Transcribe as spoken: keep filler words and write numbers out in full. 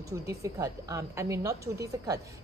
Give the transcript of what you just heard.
Too difficult. Um, I mean, not too difficult.